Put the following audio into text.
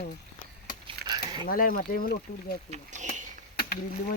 എന്നാലേ മറ്റേ ഒട്ടു പിടിക്കാത്തില്ല ഗ്രില്ല്.